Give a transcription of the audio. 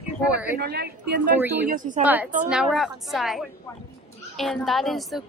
Record for you, but now we're outside, and that is the